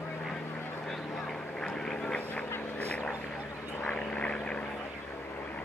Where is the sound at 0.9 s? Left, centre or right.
Centre.